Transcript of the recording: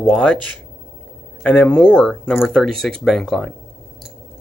Watch, and then more number 36 Bankline.